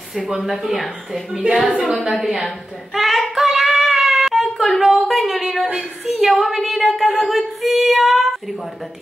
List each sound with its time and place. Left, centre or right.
0.1 s speech: centre
1.3 s a woman's voice: right
2.0 s child singing: centre
6.0 s a sound: centre